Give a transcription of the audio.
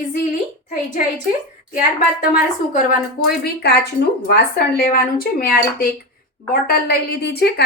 Easily થઈ જાય છે. ત્યારબાદ તમારે શું કરવાનું? કોઈ બી કાચનું વાસણ લેવાનું છે. મેં આ રીતે એક બોટલ લઈ લીધી છે.